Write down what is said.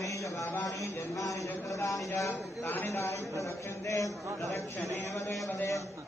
పాపాని జన్మాని చ కృతాని చ తాని తాని ప్రదక్షిణతే ప్రదక్షిణే పదే పదే.